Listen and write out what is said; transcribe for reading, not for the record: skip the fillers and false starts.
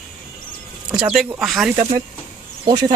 যাতে হাঁড়িতে আপনার বসে।